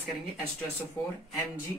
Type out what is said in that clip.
करेंगे H2SO4 Mg।